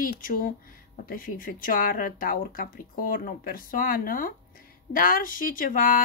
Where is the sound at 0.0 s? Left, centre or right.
Left.